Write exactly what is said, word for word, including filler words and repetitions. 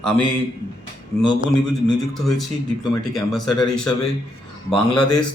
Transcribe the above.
আমি নবনিযুক্ত হয়েছি ডিপ্লোম্যাটিক অ্যাম্বাসাডার হিসাবে বাংলাদেশ।